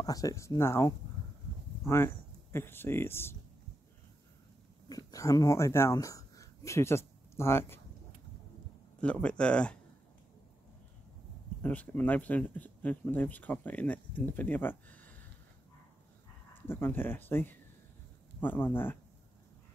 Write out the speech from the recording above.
As it's now, right, you can see it's come all the way down to just like a little bit there. I just get my neighbours copy in the video, but look round here, see? Right round there.